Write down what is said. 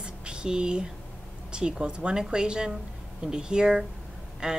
P t equals 1 equation into here, and